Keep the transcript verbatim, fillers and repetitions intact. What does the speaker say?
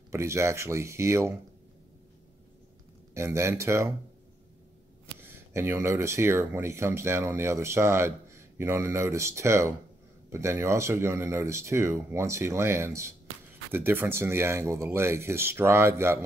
but he's actually heel and then toe. And you'll notice here, when he comes down on the other side, you're going to notice toe, but then you're also going to notice too, once he lands, the difference in the angle of the leg. His stride got